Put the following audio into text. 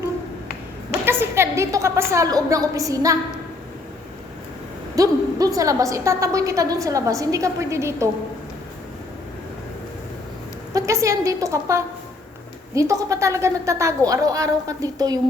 Ba't kasi dito ka pa sa loob ng opisina? Dun sa labas. Itataboy kita dun sa labas. Hindi ka pwede dito. Ba't kasi andito ka pa? Dito ka pa talaga nagtatago. Araw-araw ka dito yung